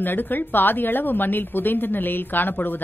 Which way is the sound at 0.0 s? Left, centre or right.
Left.